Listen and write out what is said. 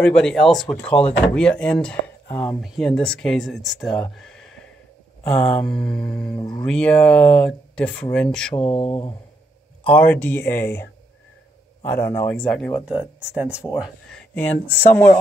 Everybody else would call it the rear end. Here in this case, it's the rear differential RDA. I don't know exactly what that stands for. And somewhere